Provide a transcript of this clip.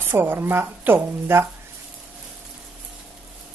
Forma tonda.